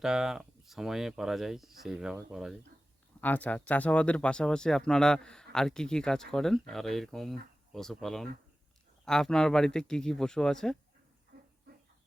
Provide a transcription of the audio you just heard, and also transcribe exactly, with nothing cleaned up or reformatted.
টা সময়ে পারা যায় সেইভাবে করা যায়। আচ্ছা, চাষাবাদের পাশাপাশি আপনারা আর কি কি কাজ করেন? আর এরকম পশুপালন। আপনার বাড়িতে কি কি পশু আছে?